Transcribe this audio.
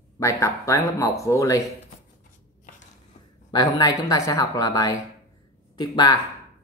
Bài tập toán lớp 1 của Oli. Bài hôm nay chúng ta sẽ học là bài tiết 3.